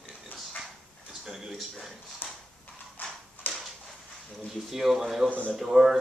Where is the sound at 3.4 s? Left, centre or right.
Left.